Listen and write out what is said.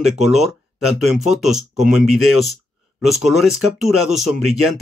De color, tanto en fotos como en videos. Los colores capturados son brillantes.